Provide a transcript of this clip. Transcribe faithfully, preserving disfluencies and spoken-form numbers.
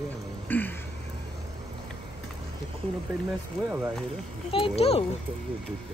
They clean up their mess well out here. That's for sure. They do. That's what we do.